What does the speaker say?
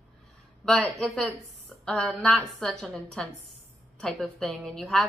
But if it's not such an intense type of thing and you have